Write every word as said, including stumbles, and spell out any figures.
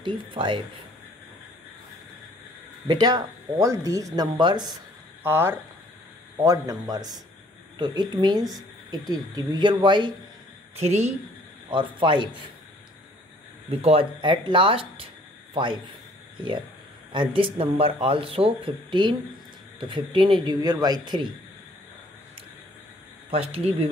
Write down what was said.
Five. Beta, all these numbers are odd numbers, so it means it is divisible by three or five, because at last five here, and this number also fifteen, so fifteen is divisible by three. Firstly we